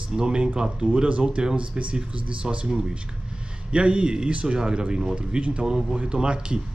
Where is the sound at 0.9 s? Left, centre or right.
Right.